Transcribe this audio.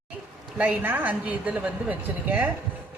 லைனாக 5 இதில் வந்து வச்சுருக்கேன்.